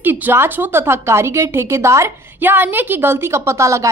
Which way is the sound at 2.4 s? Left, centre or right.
Right.